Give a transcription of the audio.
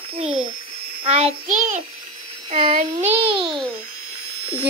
I did me.